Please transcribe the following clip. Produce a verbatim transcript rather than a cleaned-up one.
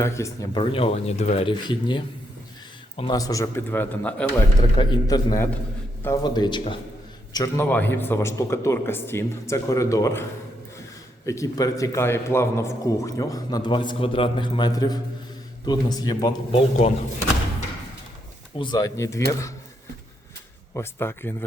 Якісні броньовані двері вхідні. У нас вже підведена електрика, інтернет та водичка. Чорнова гіпсова штукатурка стін. Це коридор, який перетікає плавно в кухню на двадцять квадратних метрів. Тут у нас є балкон у задній двір. Ось так він.